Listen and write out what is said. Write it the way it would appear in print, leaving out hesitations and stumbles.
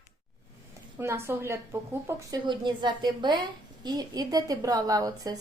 У нас огляд покупок сьогодні за тебе. І де ти брала оце?